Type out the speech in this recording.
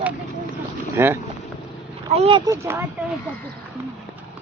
હે? અહીંયાથી જવા તો.